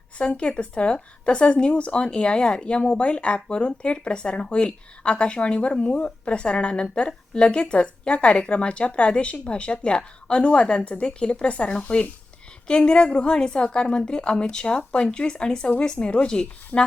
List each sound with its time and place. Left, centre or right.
0.2 s speech: left